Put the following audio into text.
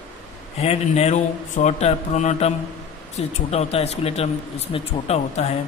Head narrow, shorter, pronotum से छोटा होता है, स्कुलेटम इसमें छोटा होता है।